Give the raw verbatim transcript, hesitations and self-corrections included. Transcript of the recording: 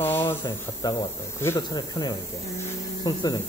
천천히 갔다가 왔다가. 그게 더 차라리 편해요, 이게. 손 쓰는 게.